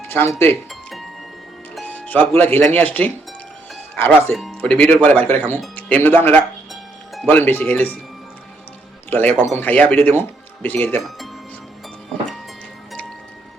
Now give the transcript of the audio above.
শান্তি। সবগুলা ঘিলা নিয়ে আসছি, আরো আছে, ওটা ভিডিওর পরে বাইর করে খামু। এমনি তো আপনারা বলেন বেশি খাইলেছি, তো লাগে কম কম খাইয়া ভিডিও দেবো, বেশি খাইতে না।